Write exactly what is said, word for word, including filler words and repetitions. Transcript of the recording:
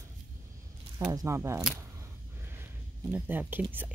That is not bad. I wonder if they have king size.